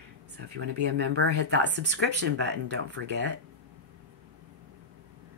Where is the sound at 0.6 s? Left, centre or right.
Centre.